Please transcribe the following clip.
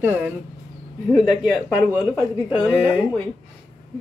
Anos. Daqui para o ano faz 30 anos, né, mamãe?